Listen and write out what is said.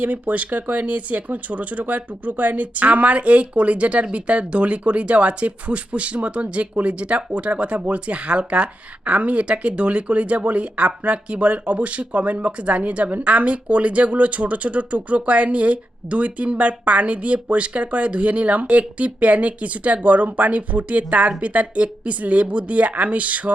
আমি পরিষ্কার করে নিয়েছি। এখন ছোট ছোট করে টুকরো করে নিচ্ছি। আমার এই কলিজাটার ভিতরে ধলি কলিজাও আছে, ফুসফুসির মতন যে কলিজাটা, ওটার কথা বলছি হালকা। আমি এটাকে ধলি কলিজা বলি, আপনারা কি বলেন অবশ্যই কমেন্ট বক্সে জানিয়ে যাবেন। আমি কলিজাগুলো ছোট ছোট টুকরো করে নিয়ে 2-3 বার পানি দিয়ে পরিষ্কার করে ধুয়ে নিলাম। একটি প্যানে কিছুটা গরম পানি ফুটিয়ে তার ভিতর এক পিস লেবু দিয়ে আমি